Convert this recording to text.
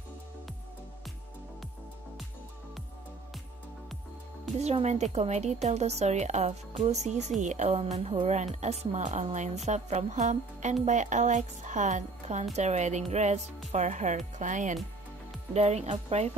This romantic comedy tells the story of Gu Sisi, a woman who runs a small online shop from home and buys Alex haute couture wedding dress for her client. During a private